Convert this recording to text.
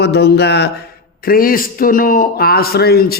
దొంగ క్రీస్తును ఆశ్రయించి.